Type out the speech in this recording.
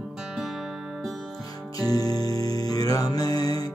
Kirame.